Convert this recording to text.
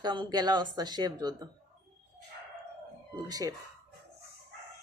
ముగ్గు ఎలా వస్తుంది షేప్ చూద్దాం. ముగ్గు షేప్.